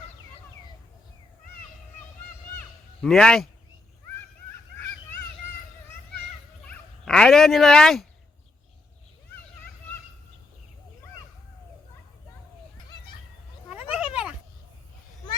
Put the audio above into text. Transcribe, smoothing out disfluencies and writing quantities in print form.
নিয়ে আয়, আয় রে নিলয় আয়।